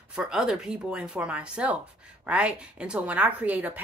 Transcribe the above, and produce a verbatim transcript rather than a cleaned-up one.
for other people and for myself, right? And so when I create a